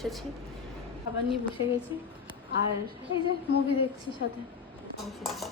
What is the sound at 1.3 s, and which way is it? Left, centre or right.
Speech, centre.